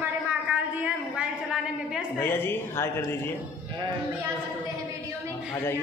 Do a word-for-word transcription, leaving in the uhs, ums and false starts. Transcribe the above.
हमारे महाकाल जी हैं, मोबाइल चलाने में व्यस्त हैं। भैया जी हाय कर दीजिए। हम भी आ सकते हैं वीडियो में। आ जाइए।